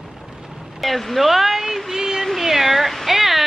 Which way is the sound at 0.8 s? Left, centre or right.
Centre.